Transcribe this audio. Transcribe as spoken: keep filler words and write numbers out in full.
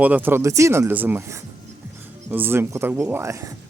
Погода традиційна для зими. Взимку так буває.